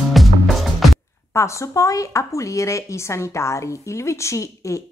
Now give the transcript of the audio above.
Passo poi a pulire i sanitari, il WC e